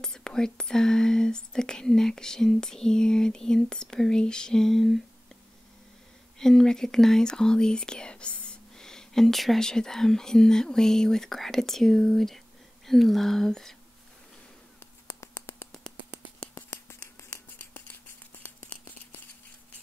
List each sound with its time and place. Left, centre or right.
0.0 s speech: centre
6.3 s speech: centre
14.8 s finger snapping: left
17.7 s a sound: left